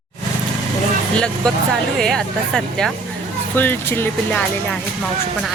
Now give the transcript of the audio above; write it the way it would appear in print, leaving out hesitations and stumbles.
लगबग चालू आहे आता सध्या. फुल चिल्ले पिल्ले आलेले आहेत, मावशी पण.